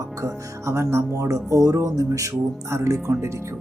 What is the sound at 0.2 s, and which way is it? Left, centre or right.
Speech, right.